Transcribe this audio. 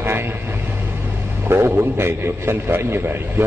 Ai? Khổ uẩn này được sanh khởi như vậy do.